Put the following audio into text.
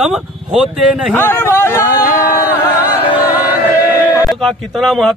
हम होते नहीं। का कितना महत्व।